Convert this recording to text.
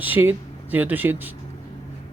শীত, যেহেতু শীত।